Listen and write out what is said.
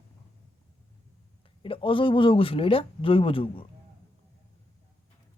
এটা অজৈব যৌগ ছিল, এটা জৈব যৌগ।